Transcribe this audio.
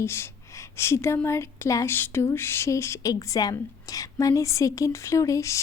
সীতামার class 2 শেষ exam, মানে second ফ্লোরে।